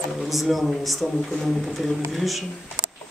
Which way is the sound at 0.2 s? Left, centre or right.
Centre.